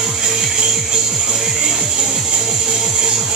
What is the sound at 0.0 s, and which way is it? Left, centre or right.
Music, centre.